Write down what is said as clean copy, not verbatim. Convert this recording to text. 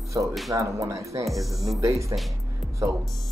So it's not a one night stand, it's a new day stand. So.